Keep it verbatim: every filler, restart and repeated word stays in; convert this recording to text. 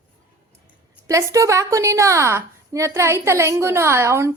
Plus tube ಹಾಕು ನೀನು. ನಿನ್ನ ಹತ್ರ ಐತಲ್ಲ ಹೆಂಗೂನು ಅವ್ನ್.